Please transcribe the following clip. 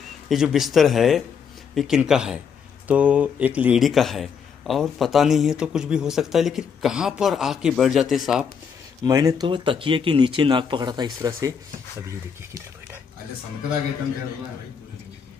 ये जो बिस्तर है ये किनका है? तो एक लेडी का है और पता नहीं है तो कुछ भी हो सकता है, लेकिन कहाँ पर आके बैठ जाते सांप। मैंने तो तकिए के नीचे नाक पकड़ा था इस तरह से। अभी ये देखिए किधर बैठा है। ಅಲ್ಲಿ ಸಂಕದಾಗ ಐತಂತ ಹೇಳಲ್ಲ.